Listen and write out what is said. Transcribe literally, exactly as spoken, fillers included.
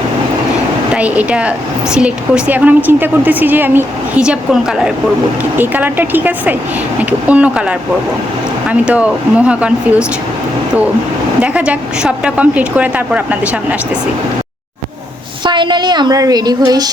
তাই এটা সিলেক্ট করছি। এখন আমি চিন্তা করতেছি যে আমি হিজাব কোন কালারে পরবো, কি এই কালারটা ঠিক আছে নাকি অন্য কালার পরবো। আমি তো মহা কনফিউজড। তো দেখা যাক, সবটা কমপ্লিট করে তারপর আপনাদের সামনে আসতেছি। ফাইনালি আমরা রেডি হয়ে।